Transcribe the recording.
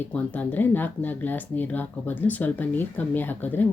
ಅಂತಂದರೆ 4-4 ಗ್ಲಾಸ್ ನೀರು ಹಾಕೋ ಬದಲು ಸ್ವಲ್ಪ ನೀರು ಕಮ್ಮಿ ಹಾಕಿದ್ರೆ.